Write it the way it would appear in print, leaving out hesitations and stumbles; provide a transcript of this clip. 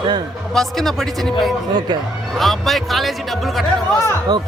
Bus కింద పడి చనిపోయింది. ఆ అబ్బాయి కాలేజీ డబ్బులు కట్టడం కోసం.